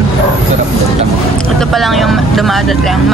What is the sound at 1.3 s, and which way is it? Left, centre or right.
Speech, centre.